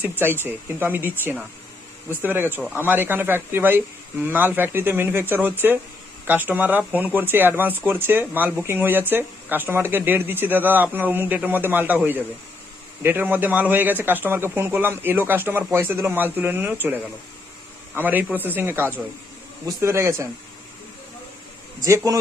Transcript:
চাইছে, কিন্তু আমি দিচ্ছি না, বুঝতে পেরে গেছো? আমার এখানে ফ্যাক্টরি ভাই, মাল ফ্যাক্টরিতে ম্যানুফ্যাকচার হচ্ছে, কাস্টমাররা ফোন করছে, অ্যাডভান্স করছে, মাল বুকিং হয়ে যাচ্ছে। কাস্টমারকে ডেট দিচ্ছি, দাদা আপনার অমুক ডেটের মধ্যে মালটা হয়ে যাবে। ডেটের মধ্যে মাল হয়ে গেছে, কাস্টমারকে ফোন করলাম, এলো কাস্টমার, পয়সা দিলো, মাল তুলে নিল, চলে গেল। আমার এই প্রসেসিংয়ে কাজ হয়, বুঝতে পেরে গেছেন? যে কোনো।